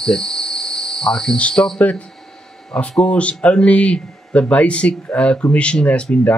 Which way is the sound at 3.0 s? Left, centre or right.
Left.